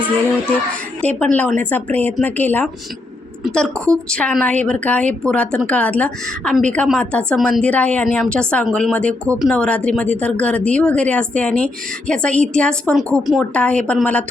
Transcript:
सजलेले होते, ते पण लावण्याचा प्रयत्न केला. तर खूप छान आहे बरं का. हे पुरातन काळातलं अंबिका माताचं मंदिर आहे आणि आमच्या सांगोलमध्ये खूप नवरात्रीमध्ये तर गर्दी वगैरे असते आणि ह्याचा इतिहास पण खूप मोठा आहे. पण मला.